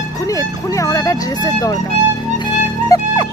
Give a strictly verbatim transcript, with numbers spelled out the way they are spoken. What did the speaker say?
এক্ষুনি এক্ষুনি আমার একটা ড্রেসের দরকার।